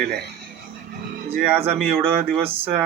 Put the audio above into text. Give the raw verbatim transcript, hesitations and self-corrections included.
आहे. म्हणजे आज आम्ही एवढा दिवस.